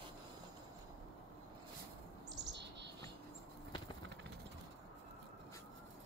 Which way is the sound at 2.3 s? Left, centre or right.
Right.